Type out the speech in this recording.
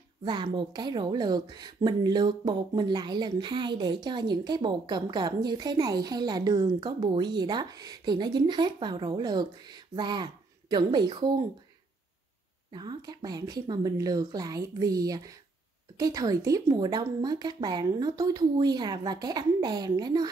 Và một cái rổ lược. Mình lược bột mình lại lần hai để cho những cái bột cộm cộm như thế này hay là đường có bụi gì đó thì nó dính hết vào rổ lược. Và chuẩn bị khuôn. Đó các bạn, khi mà mình lược lại, vì cái thời tiết mùa đông á các bạn, nó tối thui hà, và cái ánh đèn á, nó.